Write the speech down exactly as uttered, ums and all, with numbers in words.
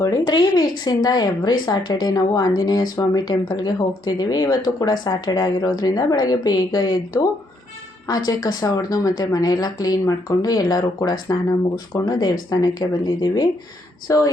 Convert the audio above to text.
Three ವೀಕ್ಸಿಂದ every Saturday ನಾವು ಆಂಜನೇಯ ಸ್ವಾಮಿ ಟೆಂಪಲ್ಗೆ ಹೋಗ್ತಿದ್ದೀವಿ. ಇವತ್ತು ಕೂಡ ಸ್ಯಾಟರ್ಡೆ ಆಗಿರೋದ್ರಿಂದ ಬೆಳಗ್ಗೆ ಬೇಗ ಎದ್ದು ಆಚೆ ಕಸ ಹೊಡೆದು ಮತ್ತು ಮನೆಯೆಲ್ಲ ಕ್ಲೀನ್ ಮಾಡಿಕೊಂಡು ಎಲ್ಲರೂ ಕೂಡ ಸ್ನಾನ ಮುಗಿಸ್ಕೊಂಡು ದೇವಸ್ಥಾನಕ್ಕೆ ಬಂದಿದ್ದೀವಿ. ಸೊ.